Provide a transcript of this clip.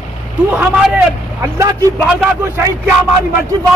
तू हमारे अल्लाह की बारगाह को शहीद किया, हमारी मस्जिद।